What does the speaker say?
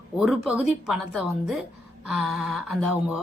ஒரு பகுதி பணத்தை வந்து அந்த அவங்க.